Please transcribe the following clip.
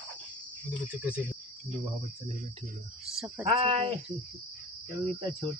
मेरे बच्चे कैसे वहाँ बच्चा नहीं बैठे हुए। सब बच्चे। हाय, इतना छोटा।